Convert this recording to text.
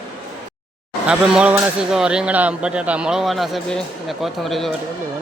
આપણે મળવાના છે તો રીંગણા બટાટા મળવાના છે બે અને કોથમરી જો એટલી.